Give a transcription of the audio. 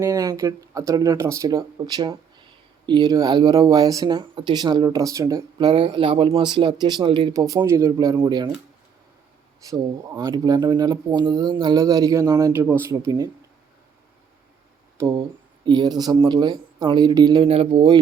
ഞങ്ങൾക്ക് അത്ര വലിയ ട്രസ്റ്റില്ല. പക്ഷേ ഈ ഒരു ആൽവറോ വയസ്സിന് അത്യാവശ്യം നല്ലൊരു ട്രസ്റ്റ് ഉണ്ട്. പ്ലെയർ ലാ പാൽമാസിൽ അത്യാവശ്യം നല്ല രീതിയിൽ പെർഫോം ചെയ്തൊരു പ്ലെയറും കൂടിയാണ്. സോ ആ ഒരു പ്ലെയറിന്റെ പിന്നാലെ പോകുന്നത് നല്ലതായിരിക്കും എന്നാണ് എന്റെ ഒരു പേഴ്സണൽ ഒപ്പീനിയൻ. ഇപ്പോൾ ഈ വരുന്ന സമ്മറിൽ നമ്മൾ ഈ ഒരു ഡീലിന് പിന്നാലെ പോയില്ല.